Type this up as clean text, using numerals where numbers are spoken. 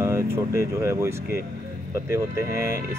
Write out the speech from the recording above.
छोटे जो है वो इसके पत्ते होते हैं।